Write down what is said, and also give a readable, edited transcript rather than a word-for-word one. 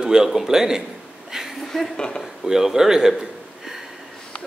We are complaining. We are very happy.